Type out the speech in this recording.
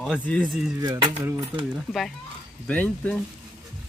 Oh, sí, sí, sí, me agarró, pero botón, mira. Bye. 20.